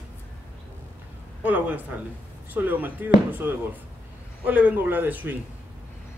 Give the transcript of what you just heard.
Hola, buenas tardes. Soy Leo Martínez, profesor de golf. Hoy le vengo a hablar de swing.